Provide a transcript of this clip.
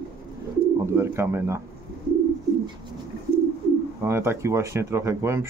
Od Verkamena. One taki właśnie trochę głębszy.